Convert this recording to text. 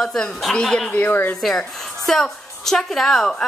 Lots of vegan viewers here. So check it out.